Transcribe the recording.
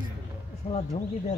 শালা ধমকি দেয়।